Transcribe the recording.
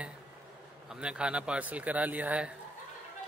हमने खाना पार्सल करा लिया है।